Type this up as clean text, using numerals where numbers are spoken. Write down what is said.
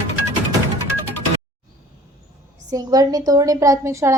સિંગવડની તોરણી પ્રાથમિક શાળા.